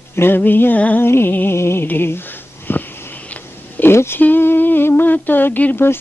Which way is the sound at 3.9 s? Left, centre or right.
Left.